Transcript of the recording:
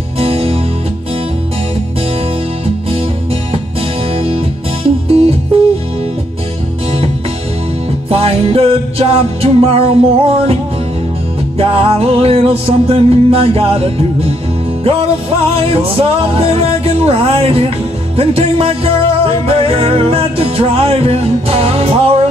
Find a job tomorrow morning. Got a little something I gotta do. Gonna find something I can ride in. Then take my girl at the drive-in. Power.